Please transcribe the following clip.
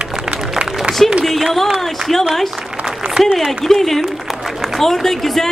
Şimdi yavaş yavaş seraya gidelim. Orada güzel.